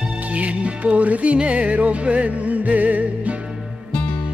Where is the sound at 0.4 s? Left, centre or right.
Right.